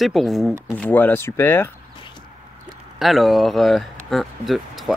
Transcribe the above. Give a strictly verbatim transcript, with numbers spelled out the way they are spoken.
C'est pour vous. Voilà, super. Alors, un, deux, trois.